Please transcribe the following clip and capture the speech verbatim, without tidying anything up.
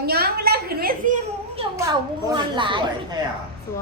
ย้อนเวลาขึ้นเวทีมึงอย่าเว้าบ่ม่วนหลาย สวยแท้อะ